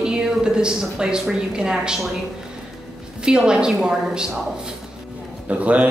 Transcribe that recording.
You, but this is a place where you can actually feel like you are yourself. The class.